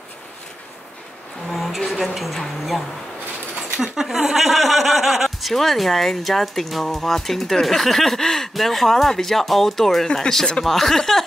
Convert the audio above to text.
我们就是跟平常一样。请问你来你家顶楼滑 Tinder，能滑到比较 outdoor 的男生吗？